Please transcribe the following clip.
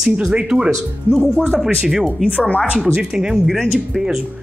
Simples leituras. No concurso da Polícia Civil, informática, inclusive, tem ganho um grande peso.